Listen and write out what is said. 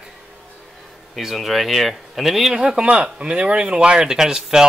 These ones right here. And they didn't even hook them up. I mean, they weren't even wired. They kind of just fell